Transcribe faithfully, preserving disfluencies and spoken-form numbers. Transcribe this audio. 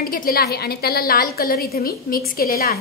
घेतलेला आहे आणि त्याला लाल कलर इथे मी मिक्स केलेला आहे.